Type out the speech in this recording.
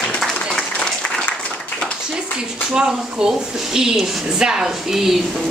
Wszystkich członków i